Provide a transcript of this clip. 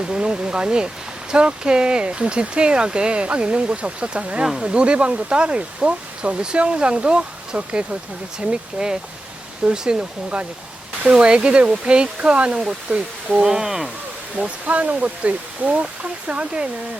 노는 공간이 저렇게 좀 디테일하게 막 있는 곳이 없었잖아요. 놀이방도 따로 있고 저기 수영장도 저렇게 더 되게 재밌게 놀 수 있는 공간이고, 그리고 애기들 뭐 bake 하는 곳도 있고 뭐 스파 하는 곳도 있고, 호캉스 하기에는.